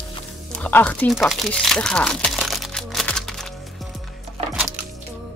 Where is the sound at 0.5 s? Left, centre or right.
Centre.